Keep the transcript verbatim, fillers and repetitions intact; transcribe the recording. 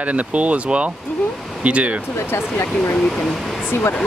In the pool as well? Mm-hmm. You do? To the test conducting room, you can see what it